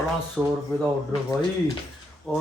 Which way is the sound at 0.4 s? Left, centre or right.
Centre.